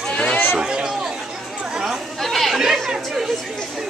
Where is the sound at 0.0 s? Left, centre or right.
Centre.